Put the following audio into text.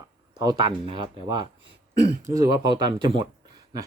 เพลาตันนะครับ แต่ว่า รู้สึกว่าเพลาตันมันจะหมดนะ